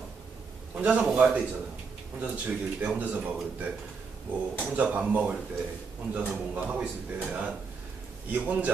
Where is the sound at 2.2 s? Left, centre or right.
Right.